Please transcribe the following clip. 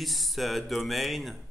This domain.